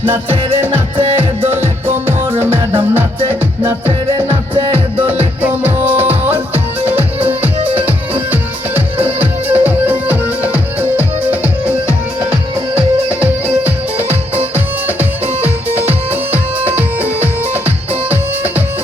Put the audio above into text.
নাচে রে নাচে দোলে কোমর, ম্যাডাম নাচে, নাচে রে নাচে দোলে কোমর।